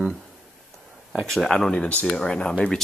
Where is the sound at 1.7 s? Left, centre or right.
Left.